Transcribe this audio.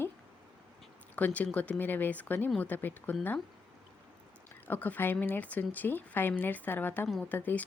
కొంచెం కొత్తిమీర వేసుకొని మూత పెట్టుకుందాం. ఒక 5 మినిట్స్ ఉంచి 5 మినిట్స్ తర్వాత మూత తీసి.